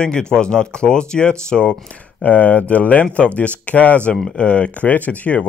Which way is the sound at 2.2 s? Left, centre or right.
Left.